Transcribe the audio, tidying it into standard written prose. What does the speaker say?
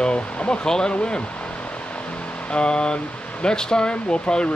So I'm gonna call that a win. Next time we'll probably